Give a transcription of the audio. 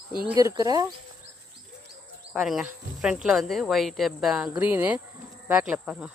இங்கே இருக்கிற பாருங்கள், ஃப்ரண்ட்டில் வந்து ஒயிட்டு க்ரீனு, பேக்கில் பாருங்கள்.